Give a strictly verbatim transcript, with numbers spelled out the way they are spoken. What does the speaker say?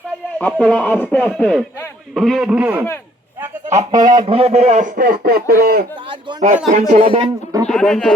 আপনারা আস্তে আস্তে ধীরে ধীরে আপনারা ধীরে ধীরে আস্তে আস্তে আপনারা ভ্যান চালাবেন, দ্রুত ভ্যান।